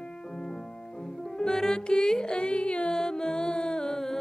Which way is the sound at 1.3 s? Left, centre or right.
Centre.